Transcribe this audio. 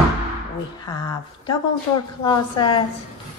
We have double door closet.